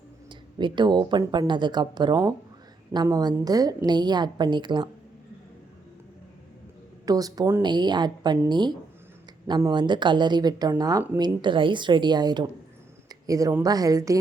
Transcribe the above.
விட்டு ஓப்பன் பண்ணதுக்கப்புறம் நம்ம வந்து நெய் ஆட் பண்ணிக்கலாம். 2 ஸ்பூன் நெய் ஆட் பண்ணி நம்ம வந்து கலரி விட்டோம்னா mint rice ready ஆயிரும். இது ரொம்ப ஹெல்த்தி.